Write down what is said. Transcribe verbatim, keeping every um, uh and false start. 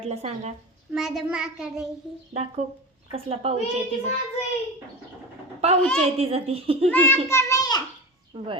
सांगा. माझं माकड आहे. दाखव कसला पाऊच आहे तिचा. पाऊच आहे तिचा ती. बर.